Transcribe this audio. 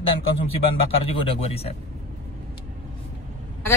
Dan konsumsi bahan bakar juga udah gue reset.